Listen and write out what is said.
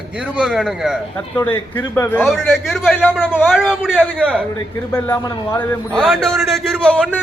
கிருபை வேணுங்க. கர்த்தருடைய கிருபை வேணும். அவருடைய கிருபை இல்லாம நம்ம வாழவே முடியாதுங்க. அவருடைய கிருபை இல்லாம நம்ம வாழவே முடியாது. ஆண்டவருடைய கிருபை ஒண்ணு.